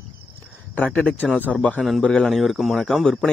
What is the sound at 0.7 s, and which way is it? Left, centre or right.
Speech, left.